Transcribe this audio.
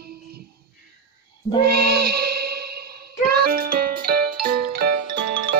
Dah.